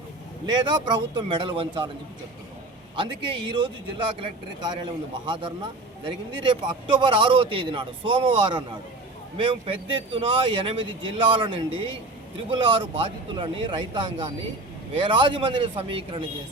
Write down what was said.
లేదా ప్రభుత్వం మెడలు వంచాలని చెప్పి చెప్తున్నాం. అందుకే ఈరోజు జిల్లా కలెక్టర్ కార్యాలయం ముందు మహాధర్నా జరిగింది. రేపు అక్టోబర్ 6వ తేదీ నాడు సోమవారం నాడు మేము పెద్ద ఎత్తున 8 జిల్లాల నుండి RRR బాధితులని, రైతాంగాన్ని వేలాది మందిని సమీకరణ చేసి.